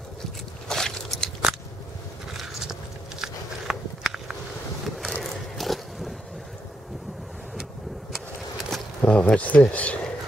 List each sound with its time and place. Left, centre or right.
0.7 s biting: centre
2.3 s biting: centre
4.8 s a sound: centre
8.1 s vehicle: centre
9.0 s speech: centre